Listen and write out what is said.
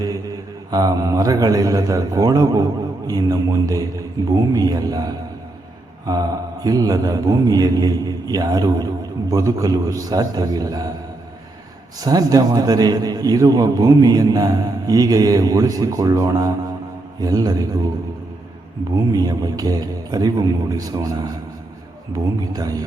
ಆ ಮರಗಳಿಲ್ಲದ ಗೋಳವು ಇನ್ನು ಮುಂದೆ ಭೂಮಿಯಲ್ಲ. ಆ ಇಲ್ಲದ ಭೂಮಿಯಲ್ಲಿ ಯಾರೂ ಬದುಕಲು ಸಾಧ್ಯವಿಲ್ಲ. ಸಾಧ್ಯವಾದರೆ ಇರುವ ಭೂಮಿಯನ್ನು ಹೀಗೆಯೇ ಉಳಿಸಿಕೊಳ್ಳೋಣ. ಎಲ್ಲರಿಗೂ ಭೂಮಿಯ ಬಗ್ಗೆ ಅರಿವು ಮೂಡಿಸೋಣ. ಭೂಮಿ ತಾಯಿ.